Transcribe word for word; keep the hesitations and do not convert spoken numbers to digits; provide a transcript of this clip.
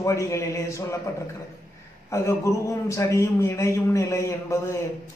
சுவடிகளிலே சொல்லப்பட்டிருக்கிறது. ஆக குருவும் சனியும் இணையும் நிலை என்பது.